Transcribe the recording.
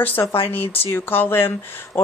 So if I need to call them or